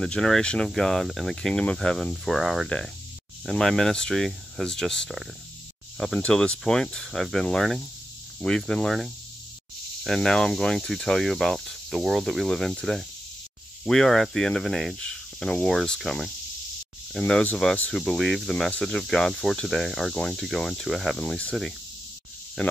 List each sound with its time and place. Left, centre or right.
0.0 s cricket: centre
6.1 s cricket: centre
10.0 s speech: centre
15.0 s cricket: centre
17.3 s speech: centre
17.9 s speech: centre
18.7 s cricket: centre
20.4 s speech: centre
22.6 s speech: centre